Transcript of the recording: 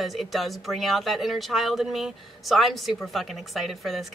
It does bring out that inner child in me, so I'm super fucking excited for this.